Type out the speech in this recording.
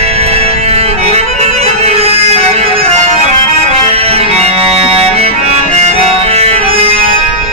(no speech)